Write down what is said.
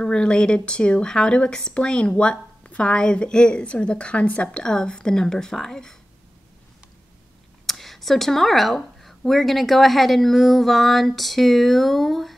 Related to how to explain what 5 is, or the concept of the number 5. So tomorrow, we're going to go ahead and move on to